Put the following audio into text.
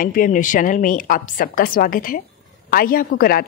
9 PM news channel में आप सबका स्वागत है। आइए आपको कराते।